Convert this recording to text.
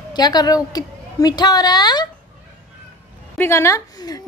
क्या कर रहे हो? मीठा हो रहा है? भी गाना।